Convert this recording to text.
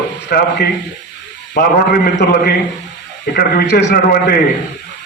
స్టాఫ్కి, మా రోటరీ మిత్రులకి, ఇక్కడికి విచ్చేసినటువంటి.